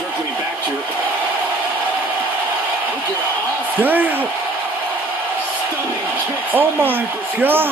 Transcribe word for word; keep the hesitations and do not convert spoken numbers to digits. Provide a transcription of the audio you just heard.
Circling back to your. Look at Asuka. Damn! Stunning kicks. Oh my God!